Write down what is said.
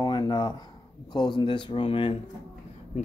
And closing this room in.